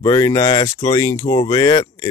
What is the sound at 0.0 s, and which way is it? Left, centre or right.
Speech, centre.